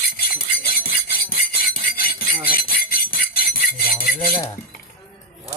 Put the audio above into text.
రావట్లేదా?